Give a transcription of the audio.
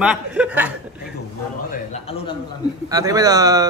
Thế bây giờ.